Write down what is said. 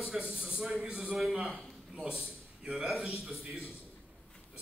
Hrvatska se sa svojim izazovima nosi, jer različitost je izazov.